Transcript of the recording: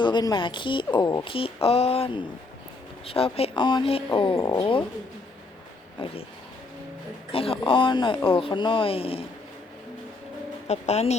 เป็นหมาขี้โอขี้อ้อน ชอบให้อ้อนให้โอ เอาดิ ให้เขาอ้อนหน่อยโอเขาหน่อย ป๊าป๊าหนี